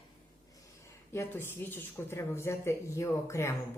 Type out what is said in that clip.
Я ту свічечку треба взяти її окремо.